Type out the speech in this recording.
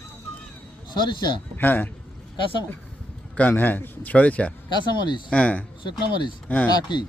সরিষা। হ্যাঁ। কাঁচা কান, হ্যাঁ, সরিষা। কাঁচামরিচ। হ্যাঁ। শুকনো মরিচ। হ্যাঁ। টাকি।